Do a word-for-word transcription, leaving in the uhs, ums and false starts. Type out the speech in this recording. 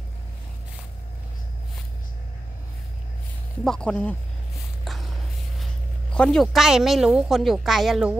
บอกคน คนอยู่ใกล้ไม่รู้คนอยู่ไกลอะรู้